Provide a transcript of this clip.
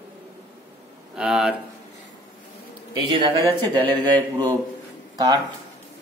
আর এই যে দেখা যাচ্ছে দেয়ালের গায়ে পুরো কাঠ।